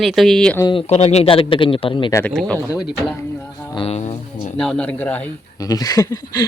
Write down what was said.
Ito ang koral nyo, idadagdagan nyo pa rin. May dadagdag pa ba? Oo, di pala ang nakaka... Nauna rin garahe.